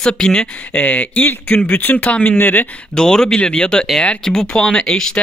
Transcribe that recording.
Pini ilk gün bütün tahminleri doğru bilir ya da eğer ki bu puanı eşler.